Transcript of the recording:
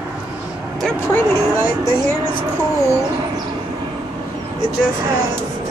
They're pretty. Like, the hair is cool. It just has